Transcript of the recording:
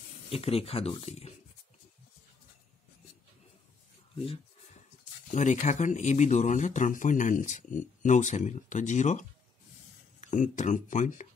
એક રેખા દોરી દઈએ. રેખાખંડ એ બી દોરવાનો છે 3.9 સેમી, તો 0 અને 3.